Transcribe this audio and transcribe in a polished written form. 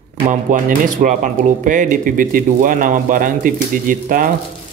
Kemampuannya ini 1080p di PBT2, nama barang TV digital.